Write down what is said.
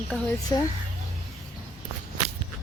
হয়েছে।